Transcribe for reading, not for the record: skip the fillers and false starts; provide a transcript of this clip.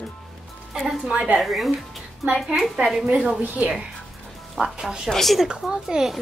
And that's my bedroom. My parents' bedroom is over here. Watch, I'll show you. This is the closet.